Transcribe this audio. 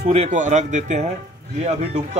सूर्य को अर्घ देते हैं। ये अभी डूबता।